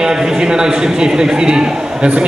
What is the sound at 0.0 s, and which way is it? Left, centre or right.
A man's voice, centre.